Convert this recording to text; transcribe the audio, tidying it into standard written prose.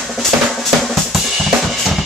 (no speech)